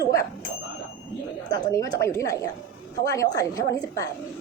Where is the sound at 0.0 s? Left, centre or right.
Centre.